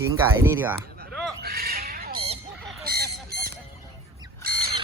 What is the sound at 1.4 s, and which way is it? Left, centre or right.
Squawk, right.